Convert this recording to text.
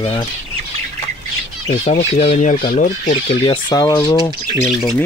Pensamos que ya venía el calor porque el día sábado y el domingo.